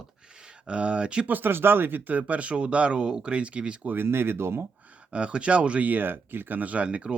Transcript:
Чи постраждали від першого удару українські військові, невідомо. Хоча вже є кілька, на жаль, некрологів.